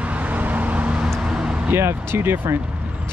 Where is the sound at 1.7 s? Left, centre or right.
Right.